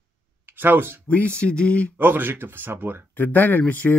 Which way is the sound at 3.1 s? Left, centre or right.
Left.